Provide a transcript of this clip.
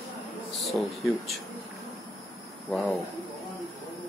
So huge. Wow.